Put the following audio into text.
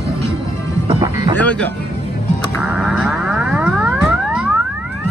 Here we go.